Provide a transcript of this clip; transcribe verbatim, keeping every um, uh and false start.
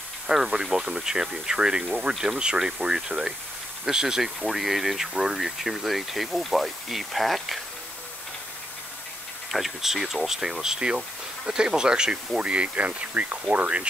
Hi everybody, welcome to Champion Trading. What we're demonstrating for you today, this is a forty-eight inch rotary accumulating table by E P A C. As you can see, it's all stainless steel. The table's actually forty-eight and three quarter inch.